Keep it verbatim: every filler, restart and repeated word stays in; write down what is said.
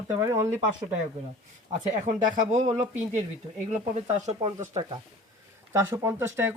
করতে পারেন, অনলি পাঁচশো টাকা করে। আচ্ছা, এখন দেখাবো হলো প্রিন্টের ভিতর। এগুলো পড়বে চারশো পঞ্চাশ টাকা, চারশো পঞ্চাশ টাকা।